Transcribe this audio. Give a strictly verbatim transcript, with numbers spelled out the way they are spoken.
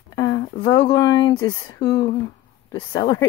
Uh, Vogue Lines is who the seller